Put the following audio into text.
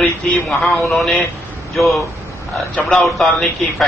रही थी, वहां उन्होंने जो चमड़ा उतारने की।